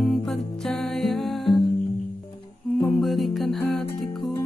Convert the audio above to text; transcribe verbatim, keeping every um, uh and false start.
Percaya memberikan hatiku.